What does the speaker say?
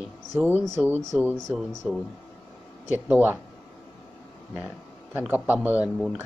00000 7 ตัว นะท่านก็ประเมินมูล